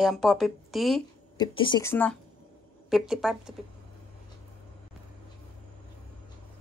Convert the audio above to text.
Ayan po, 50, 56 na. 55 to 50.